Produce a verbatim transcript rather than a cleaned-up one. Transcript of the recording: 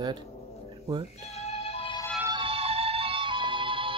It worked.